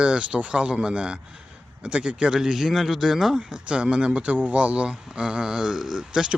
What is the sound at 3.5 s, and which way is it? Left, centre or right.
Speech, right.